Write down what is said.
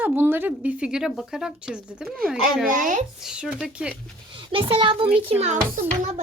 Bunları bir figüre bakarak çizdi, değil mi Öykü? Evet. Şuradaki Mesela bu Mickey Mouse'u buna.